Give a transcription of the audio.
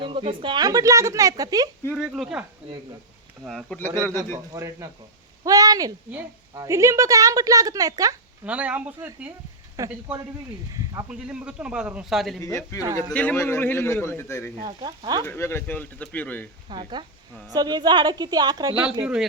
लिंब कसं काय आंबट लागत नाहीत का ती? पेरू एक लो क्या? हा, कुठल्या कलर? होय अनिल, ती लिंब काय आंबट लागत नाहीत का? नाही नाही, आंबूस नाही ती, पण त्याची क्वालिटी वेगळी. आपण जे लिंब घेतो ना बाजारातून साधे लिंब, एक पेरू घेतलं. ते लिंबू वेगळं, हे लिंबू वेगळं. क्वालिटीचा आहे रे हे. हा का? हा. वेगळ्या क्वालिटीचा पेरू आहे. हा का? सगळी झाडं किती 11 घेतले. लाल पेरू हे.